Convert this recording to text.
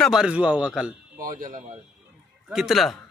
कितना बारिश हुआ होगा कल? बहुत ज़्यादा बारिश। कितना?